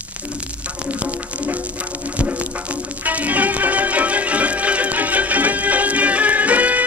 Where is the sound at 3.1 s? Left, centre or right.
Right.